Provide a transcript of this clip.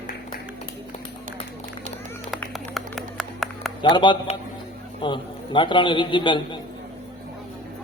ત્યારબાદ નાકરાણી રિદ્ધિબેન.